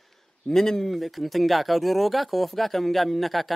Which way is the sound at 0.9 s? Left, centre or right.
Centre.